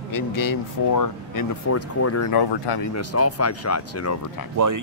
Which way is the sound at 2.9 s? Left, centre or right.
Left.